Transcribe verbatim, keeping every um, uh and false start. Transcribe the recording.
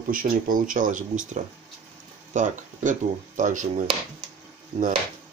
Еще не получалось быстро. Так, эту также мы на.